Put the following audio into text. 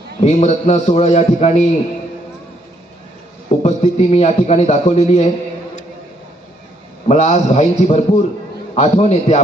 भीमरत्न सोहळा या ठिकाणी उपस्थिती मी या ठिकाणी दाखवलेली आहे. मला आज भाईंची भरपूर आठवण येते.